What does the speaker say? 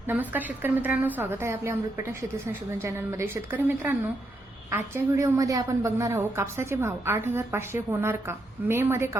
नमस्कार शेतकरी मित्रांनो, स्वागत आहे आपल्या अमृतपेठा शेती संशोधन चॅनलमध्ये. शेतकरी मित्रांनो, आजच्या व्हिडिओमध्ये आपण बघणार आहोत कापसाचे भाव 8500 होणार का? मे मध्ये.